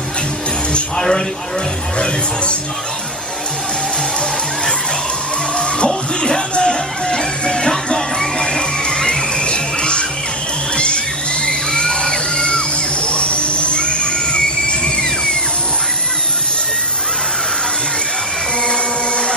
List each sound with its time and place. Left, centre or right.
5.9 s music: centre
8.4 s music: left
11.4 s music: left
18.7 s music: left